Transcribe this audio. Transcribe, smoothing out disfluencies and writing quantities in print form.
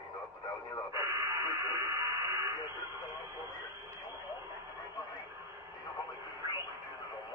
I'm telling you that. Yeah, this is the last one here.